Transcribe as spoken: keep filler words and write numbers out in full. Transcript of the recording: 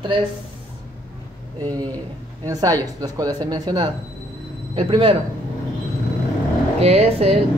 Tres eh, ensayos, los cuales he mencionado. El primero, que es el